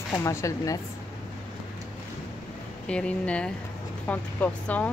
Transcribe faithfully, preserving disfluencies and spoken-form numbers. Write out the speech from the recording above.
فروماج البنات دايرين ثلاثين بالمية.